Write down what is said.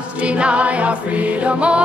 Deny our freedom.